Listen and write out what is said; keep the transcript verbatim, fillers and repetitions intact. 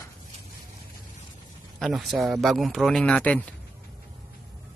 Ano, sa bagong pruning natin.